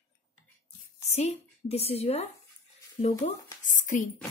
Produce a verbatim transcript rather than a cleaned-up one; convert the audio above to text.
See, this is your logo screen.